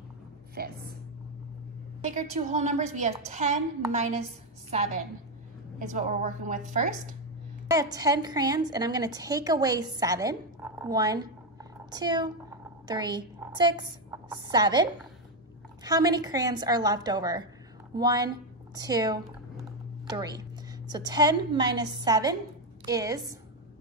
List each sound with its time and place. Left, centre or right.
0.6 s a sound: right
2.0 s a woman's voice: centre
5.8 s a woman's voice: right
7.7 s a woman's voice: centre